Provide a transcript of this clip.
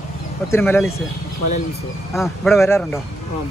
ഒത്തിരി മലയാളീസ്. ആ, ഇവിടെ വരാറുണ്ടോ?